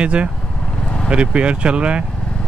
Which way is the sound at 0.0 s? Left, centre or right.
Right.